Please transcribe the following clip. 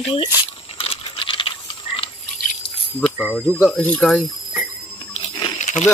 Besar juga ini, guys.